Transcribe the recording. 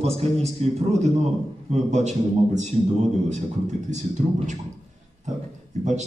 Асканійської природи, ну, ви бачили, мабуть, всім доводилося крутити цю трубочку, так? І бачите,